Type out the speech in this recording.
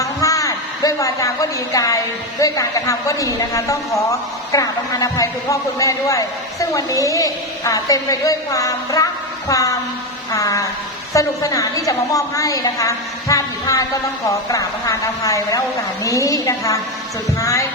พลาดด้วยวาจาก็ดีกายด้วยการกระทำก็ดีนะคะ ต้องขอกราบประทานอภัยคุณพ่อคุณแม่ด้วย ซึ่งวันนี้เต็มไปด้วยความรักความ สนุกสนานที่จะมามอบให้นะคะ ถ้าผิดพลาดก็ต้องขอกราบประทานอภัยณโอกาสนี้นะคะ สุดท้าย